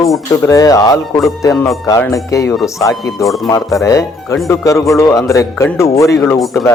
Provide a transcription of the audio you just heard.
ಹುಟ್ಟಿದ್ರೆ ಹಾಲು ಕೊಡುತ್ತೆ ಅನ್ನೋ ಕಾರಣಕ್ಕೆ ಇವರು ಸಾಕಿ ದೊಡ್ಡದು ಮಾಡ್ತಾರೆ. ಗಂಡು ಕರುಗಳು ಅಂದ್ರೆ ಗಂಡು ಹೋರಿಗಳು ಹುಟ್ಟಿದಾಗ.